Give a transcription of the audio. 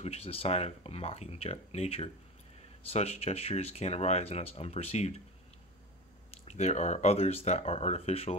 Which is a sign of a mocking nature. Such gestures can arise in us unperceived. There are others that are artificial.